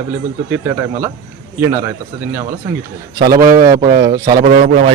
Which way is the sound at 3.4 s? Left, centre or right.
Centre.